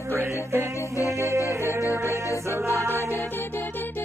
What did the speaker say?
Everything here is alive.